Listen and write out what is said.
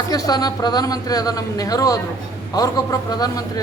ಪಾಕಿಸ್ತಾನ ಪ್ರಧಾನಮಂತ್ರಿ ಆದ ನಮ್ಮ ನೆಹರು ಆದರು, ಅವ್ರಿಗೊಬ್ಬರು ಪ್ರಧಾನಮಂತ್ರಿ.